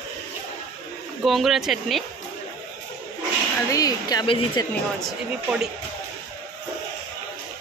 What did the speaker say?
గోంగూర చట్నీ, అది క్యాబేజీ చట్నీ కావచ్చు. ఇది పొడి.